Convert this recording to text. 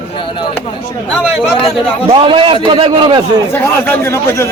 বাবা ভাই এক কথায় গরু বেছে।